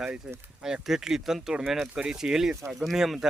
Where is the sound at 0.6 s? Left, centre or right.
Centre.